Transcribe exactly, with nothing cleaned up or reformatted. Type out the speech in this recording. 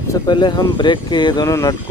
सबसे पहले हम ब्रेक के ये दोनों नट को।